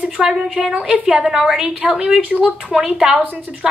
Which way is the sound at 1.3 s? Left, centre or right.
Centre.